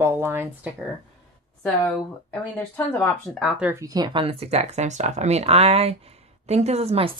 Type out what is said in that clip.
Bowline sticker. So, I mean, there's tons of options out there if you can't find this exact same stuff. I mean, I think this is my